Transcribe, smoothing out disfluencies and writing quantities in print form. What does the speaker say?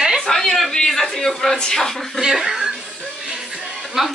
Co oni robili za tymi ubraniami? Nie wiem. Mam.